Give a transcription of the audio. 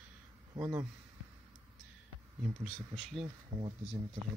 Фона. Импульсы пошли. Вот дозиметр.